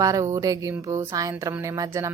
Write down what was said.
ఊరేగింపు, సాయంత్రం నిమజ్జనం.